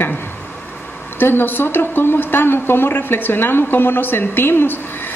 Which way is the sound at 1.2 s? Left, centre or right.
Left.